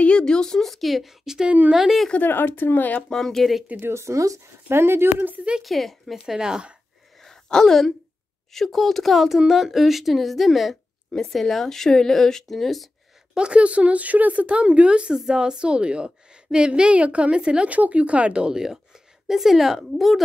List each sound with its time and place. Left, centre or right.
0.2 s a woman's voice: centre
2.2 s speech: left
3.1 s a woman's voice: centre
3.7 s speech: right
4.1 s speech: right
5.6 s a woman's voice: centre
6.4 s a woman's voice: centre
7.4 s a woman's voice: centre
13.4 s speech: right
14.5 s a woman's voice: right
19.2 s a woman's voice: centre